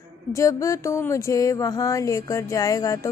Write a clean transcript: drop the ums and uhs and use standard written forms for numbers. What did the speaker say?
जब तू मुझे वहाँ लेकर जाएगा तो।